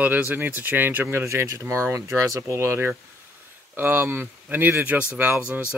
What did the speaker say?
It is. It needs a change. I'm going to change it tomorrow when it dries up a little out here. I need to adjust the valves on this.